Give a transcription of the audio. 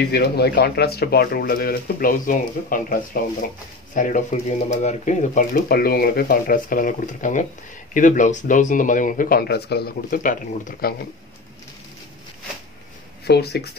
0. இந்த மாதிரி contrast border உள்ளதுகளுக்கு ப்ளவுஸும் உங்களுக்கு கான்ட்ராஸ்டாக வந்துடும். சாரியோட ஃபுல் வியூ இந்த மாதிரி தான் இருக்குது. இது பல்லு, பல்லு உங்களுக்கு கான்ட்ராஸ்ட் கலரில் கொடுத்துருக்காங்க. இது ப்ளவுஸ், ப்ளவுஸ் இந்த மாதிரி உங்களுக்கு கான்ட்ராஸ்ட் கலரில் கொடுத்து பேட்டர்ன் கொடுத்துருக்காங்க. 4 6.